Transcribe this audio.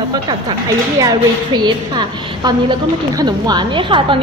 เราก็กลับจากอยุธยารีทรีตค่ะ ตอนนี้เราก็มากินขนมหวานเนี่ยค่ะตอน